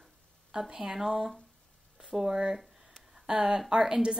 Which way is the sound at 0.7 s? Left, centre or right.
Right.